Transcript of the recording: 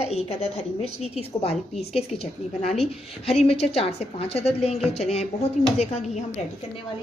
एक अदद हरी मिर्च ली थी, इसको बारीक पीस के इसकी चटनी बना ली। हरी मिर्च 4 से 5 अदद लेंगे। चले आए, बहुत ही मज़े का घी हम रेडी करने वाले।